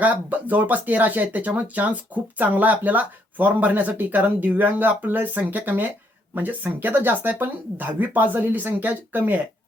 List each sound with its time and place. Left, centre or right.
0.0 s speech: right